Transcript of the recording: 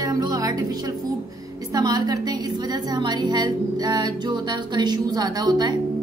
हम लोग artificial food इस्तेमाल करते हैं, इस वजह से हमारी हेल्थ जो होता है उसका इशू ज़्यादा होता है।